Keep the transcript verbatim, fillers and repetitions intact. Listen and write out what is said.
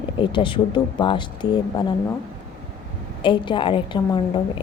এটা শুধু বাঁশ দিয়ে বানানো। এইটা আরেকটা মণ্ডপ।